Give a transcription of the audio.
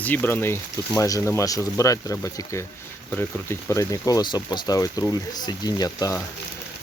Зібраний, тут майже нема що збирати, треба тільки перекрутити переднє колесо, поставити руль, сидіння та